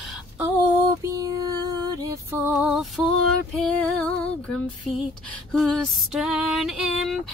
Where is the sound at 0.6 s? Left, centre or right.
Centre.